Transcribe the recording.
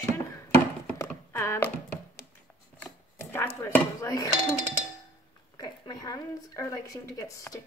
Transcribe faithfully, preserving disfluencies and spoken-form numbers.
Um, that's what it smells like. Okay, my hands are like seem to get sticky.